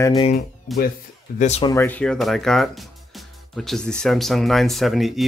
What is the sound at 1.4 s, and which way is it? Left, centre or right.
Speech, centre.